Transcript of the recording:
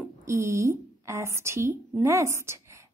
E S T, nest.